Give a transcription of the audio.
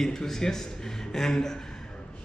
Enthusiast, and